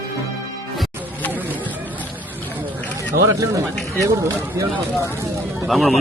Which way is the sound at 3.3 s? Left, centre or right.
Right.